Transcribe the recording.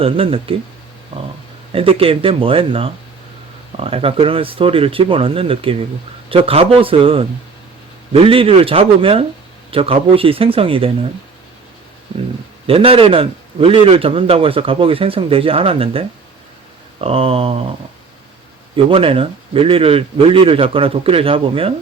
넣는 느낌? 엔드게임 때 뭐 했나? 약간 그런 스토리를 집어넣는 느낌이고, 저 갑옷은 멸리를 잡으면 저 갑옷이 생성이 되는, 옛날에는 멸리를 잡는다고 해서 갑옷이 생성되지 않았는데, 요번에는 멸리를 잡거나 도끼를 잡으면